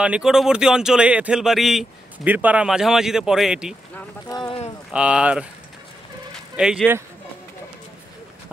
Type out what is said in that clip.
নিকটবর্তী অঞ্চলে এথেলবাড়ি বীরপাড়া মাঝামাঝিতে পড়ে এটি। আর এই যে।